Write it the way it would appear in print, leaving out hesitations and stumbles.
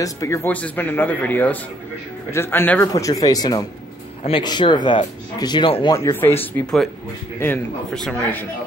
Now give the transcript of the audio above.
But your voice has been in other videos. I never put your face in them. I make sure of that, because you don't want your face to be put in for some reason.